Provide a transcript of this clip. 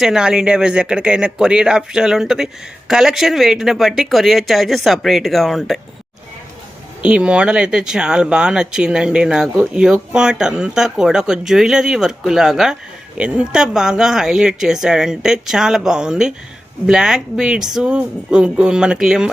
All India wise ఎక్కడికైనా courier option ఉంటుంది. Collection వెయిట్ని బట్టి కొరియర్ ఛార్జెస్ సపరేట్గా ఉంటాయి. ఈ మోడల్ అయితే చాలా బాగా నచ్చిందండి నాకు. యోక్ పార్ట్ అంతా కూడా ఒక జ్యువెలరీ వర్క్ లాగా ఎంత బాగా హైలైట్ చేశాడంటే చాలా బాగుంది. బ్లాక్ బీడ్స్ మనకి.